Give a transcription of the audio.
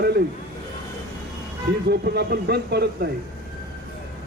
कार्यालय ही जोपर्यंत आपण बंद पडत नाही.